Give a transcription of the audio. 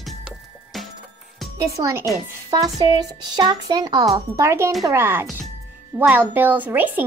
This one is Foster's Shocks and All Bargain Garage. Wild Bill's Racing.